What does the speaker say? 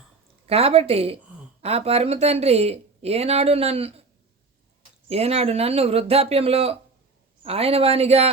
కాబట్టి ఆ పరమ తండ్రి ఏనాడు నన్ను వృద్ధాప్యంలో ఆయన వానిగా.